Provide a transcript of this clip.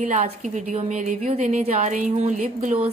आज की वीडियो में रिव्यू देने जा रही हूँ लिप ग्लोस।